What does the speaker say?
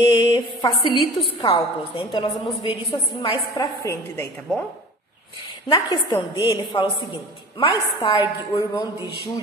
Facilita os cálculos, né? Então, nós vamos ver isso assim mais pra frente daí, tá bom? Na questão dele, fala o seguinte: mais tarde, o irmão de Júlio